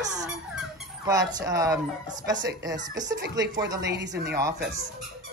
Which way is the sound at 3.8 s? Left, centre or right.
Right.